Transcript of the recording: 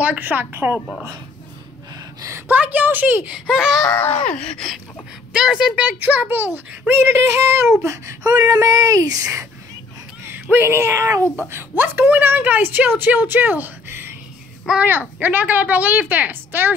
Like Shocktober. Black Yoshi! Ah! There's in big trouble! We need help! Who in a maze? We need help! What's going on, guys? Chill, chill, chill. Mario, you're not gonna believe this. There's